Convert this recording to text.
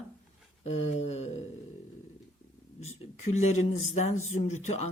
Küllerinizden zümrütü.